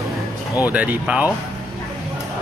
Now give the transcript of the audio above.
Oh, Daddy Pao.